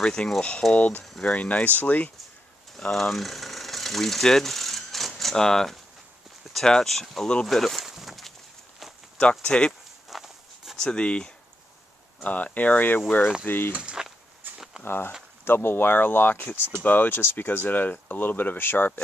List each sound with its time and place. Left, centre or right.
0.0 s speech: centre; by 2.1 s left
2.9 s speech: centre
9.2 s speech: centre
10.0 s walk: centre
10.8 s speech: centre
12.2 s speech: left
13.7 s speech: centre
14.4 s a sound: right
14.8 s speech: left